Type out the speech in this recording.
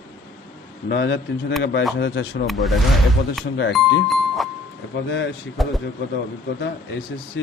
9,300 থেকে 22,490 টাকা। এ পদের সংখ্যা একটি। এ পদে শিক্ষাগত যোগ্যতা, অভিজ্ঞতা এসএসসি।